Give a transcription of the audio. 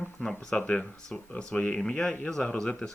написати своє ім'я і загрузити.